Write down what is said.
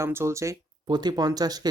দাম চলছে। প্রতি 50।